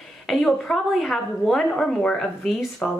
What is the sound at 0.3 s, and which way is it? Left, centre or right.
A woman's voice, centre.